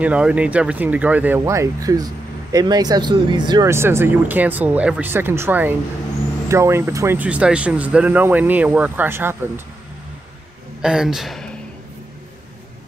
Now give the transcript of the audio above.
You know, needs everything to go their way, because it makes absolutely zero sense that you would cancel every second train going between two stations that are nowhere near where a crash happened. And